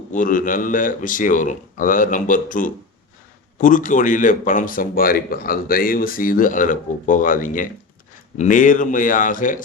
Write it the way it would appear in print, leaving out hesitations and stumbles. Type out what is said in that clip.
ஒரு நல்ல விஷயம் வரும். அதாவது நம்பர் 2, குறுக்கு வழியில் பணம் சம்பாதிப்பு, அது தயவு செய்து அதில் போகாதீங்க. நேர்மையாக.